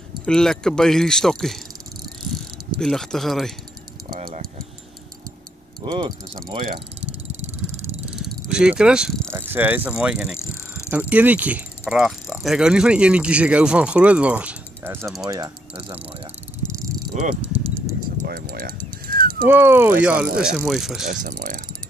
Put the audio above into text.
Lekker by hierdie stokkie. Die ligte gery. Baie lekker. Ooh, dis 'n mooie. Hoe sê jy, Chris? Ek sê hy is 'n mooi enetjie. 'n Enetjie. Pragtig. Ek hou nie van enetjies, ek hou van groot waar. Dis 'n mooie. Dis 'n mooie. Ooh, dis 'n baie mooie. Wow, ja, dit is 'n mooi vis. Dis 'n mooie.